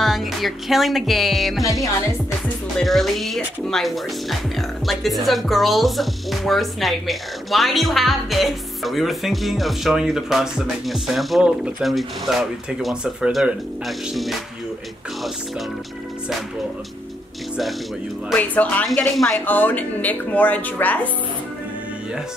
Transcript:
You're killing the game. Can I be honest? This is literally my worst nightmare. Like, this is a girl's worst nightmare. Why do you have this? We were thinking of showing you the process of making a sample, but then we thought we'd take it one step further and actually make you a custom sample of exactly what you like. Wait, so I'm getting my own Nick Mora dress? Yes.